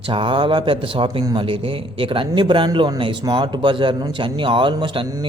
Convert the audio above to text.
చాలా పెద్ద shopping mall ఇది. ఇక్కడ అన్ని బ్రాండ్లు ఉన్నాయి. స్మార్ట్ బజార్ నుంచి అన్ని ఆల్మోస్ట్ అన్ని.